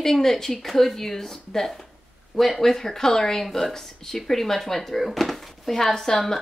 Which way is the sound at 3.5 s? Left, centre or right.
Centre.